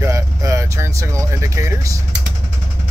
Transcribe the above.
Got turn signal indicators.